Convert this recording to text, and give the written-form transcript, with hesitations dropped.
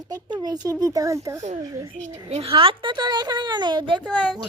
একটু বেশি দিতে হতো। হাতটা তোর এখানে কেন দেখতে পাচ্ছিস?